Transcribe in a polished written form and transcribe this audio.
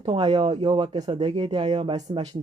통하여 여호와께서 내게 대하여 말씀하신.